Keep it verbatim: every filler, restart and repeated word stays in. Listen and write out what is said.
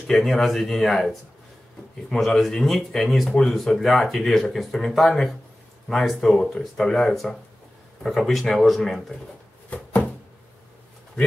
Они разъединяются. Их можно разъединить, и они используются для тележек инструментальных на СТО, то есть вставляются как обычные ложементы.